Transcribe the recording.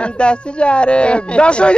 10,000। 10,000।